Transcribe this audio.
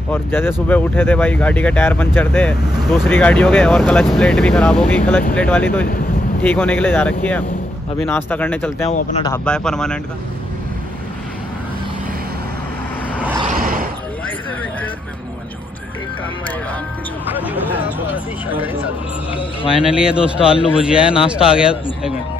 और जैसे सुबह उठे थे भाई, गाड़ी के टायर पंचर थे दूसरी गाड़ियों के, और क्लच प्लेट भी ख़राब हो गई। क्लच प्लेट वाली तो ठीक होने के लिए जा रखी है। अभी नाश्ता करने चलते हैं, वो अपना ढाबा है परमानेंट का। फाइनली ये दोस्तों आलू भुजिया है, नाश्ता आ गया। एक मिनट।